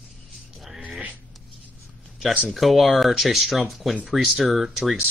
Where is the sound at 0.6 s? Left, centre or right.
Centre.